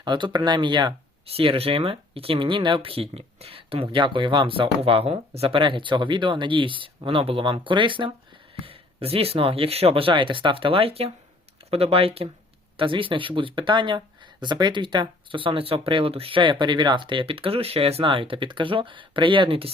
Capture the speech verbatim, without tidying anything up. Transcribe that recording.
Але тут принаймні є всі режими, які мені необхідні. Тому дякую вам за увагу, за перегляд цього відео. Надіюсь, воно було вам корисним. Звісно, якщо бажаєте, ставте лайки, вподобайки. Та, звісно, якщо будуть питання, запитуйте стосовно цього приладу. Що я перевіряв, то я підкажу, що я знаю, то підкажу. Приєднуйтесь.